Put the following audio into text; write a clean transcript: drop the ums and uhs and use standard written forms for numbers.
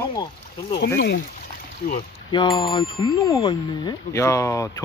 점농어. 점농어. 이거. 야, 점농어가 있네. 야.